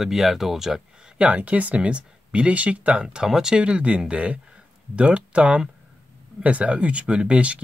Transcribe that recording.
Bir yerde olacak. Yani kesrimiz bileşikten tama çevrildiğinde 4 tam mesela 3 bölü 5.